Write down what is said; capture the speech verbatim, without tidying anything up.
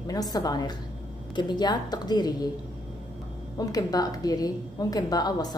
من السبانخ، كميات تقديرية، ممكن باقة كبيرة ممكن باقة وسط.